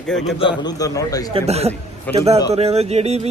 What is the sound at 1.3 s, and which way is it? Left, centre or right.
A man's voice, centre.